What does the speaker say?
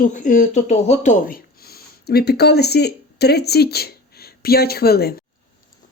То готові. Випікалися 35 хвилин.